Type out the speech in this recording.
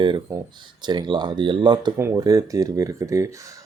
இருக்கும். சரிங்களா? அது எல்லாத்துக்கும் ஒரே தீர்வு இருக்குது.